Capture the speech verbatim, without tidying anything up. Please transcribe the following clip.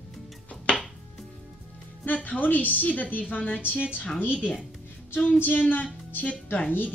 那头里细的地方呢，切长一点，中间呢切短一点。